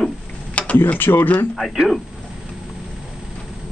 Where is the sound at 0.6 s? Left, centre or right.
Left.